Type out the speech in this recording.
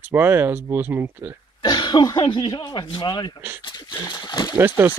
Mājās būs man te. Man jāved mājās. Es tev.